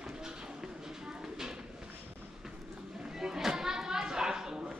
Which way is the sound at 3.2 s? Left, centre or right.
Centre.